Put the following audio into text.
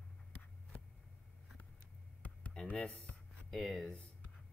And this is